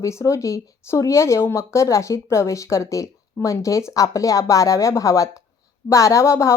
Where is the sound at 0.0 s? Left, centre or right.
Left.